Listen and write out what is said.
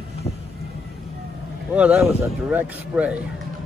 Boy, that was a direct spray.